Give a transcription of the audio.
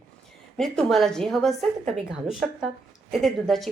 म्हणजे तुम्हाला जे हवं असेल ते तुम्ही घालू शकता. ते दुधाची.